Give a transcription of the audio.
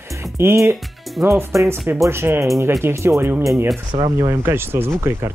И, ну, в принципе, больше никаких теорий у меня нет. Сравниваем качество звука и картинки.